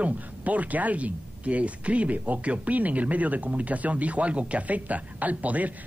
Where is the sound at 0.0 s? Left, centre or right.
Right.